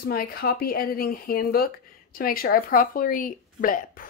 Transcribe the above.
My copy editing handbook to make sure I properly